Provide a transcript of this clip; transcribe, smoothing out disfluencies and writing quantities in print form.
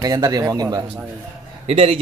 Makanya ntar diomongin, Bang. Ini dari.